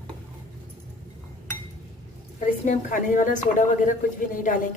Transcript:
और इसमें हम खाने वाला सोडा वगैरह कुछ भी नहीं डालेंगे।